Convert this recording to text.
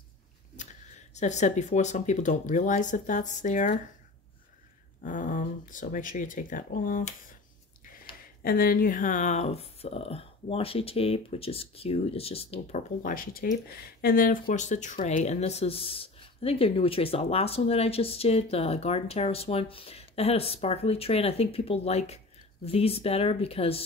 As I've said before, some people don't realize that that's there. So make sure you take that off. And then you have washi tape, which is cute. It's just a little purple washi tape. And then, of course, the tray. And this is, I think they're newer trays. The last one that I just did, the Garden Terrace one, that had a sparkly tray. And I think people like these better because